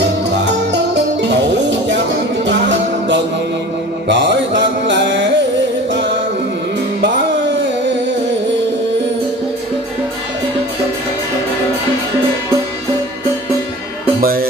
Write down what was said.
Tủ chân tam tuần cởi thân lễ tam bái.